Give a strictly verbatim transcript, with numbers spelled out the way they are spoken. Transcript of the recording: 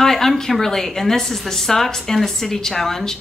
Hi, I'm Kimberly, and this is the Socks and the City Challenge.